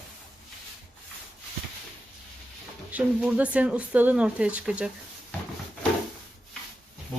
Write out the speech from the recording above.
Şimdi burada senin ustalığın ortaya çıkacak.